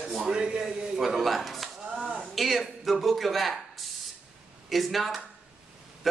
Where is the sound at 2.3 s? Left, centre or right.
Centre.